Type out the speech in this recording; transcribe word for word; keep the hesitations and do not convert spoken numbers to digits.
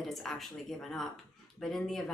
It's actually given up. But in the event